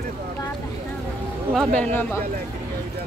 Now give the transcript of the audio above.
वाह बहना वाह।